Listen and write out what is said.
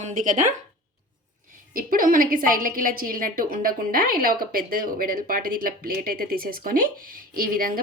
ఉంది కదా. ఇప్పుడు మనకి సైడ్లకి ఇలా చీలినట్టు ఉండకుండా ఇలా ఒక పెద్ద వెడల్పాటిది ఇట్లా ప్లేట్ అయితే తీసేసుకొని ఈ విధంగా.